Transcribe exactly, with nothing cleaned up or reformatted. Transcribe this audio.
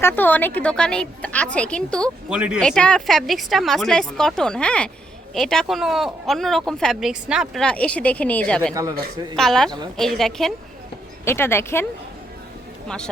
তো অনেক দোকানেই আছে, কিন্তু Quality আছে। এটা ফ্যাব্রিক্সটা মাসলাইজ কটন, হ্যাঁ, এটা কোনো অন্যরকম ফ্যাব্রিক্স না, আপনারা এসে দেখে নিয়ে যাবেন। কালার আছে, এই কালার এই যে দেখেন, এটা দেখেন। মাশাআল্লাহ।